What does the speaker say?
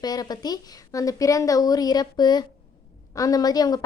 பேரை பற்றி, அந்த பிறந்த ஊர், இறப்பு, அந்த மாதிரி அவங்க.